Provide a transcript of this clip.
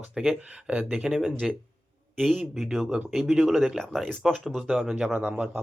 থেকে দেখে নেবেন যে এই ভিডিওগুলো দেখলে আপনারা স্পষ্ট বুঝতে পারবেন যে আমরা নাম্বার পাবো।